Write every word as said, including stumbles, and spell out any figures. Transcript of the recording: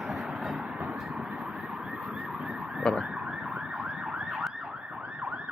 Mana.